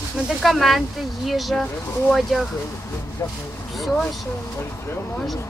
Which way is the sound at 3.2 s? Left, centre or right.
Left.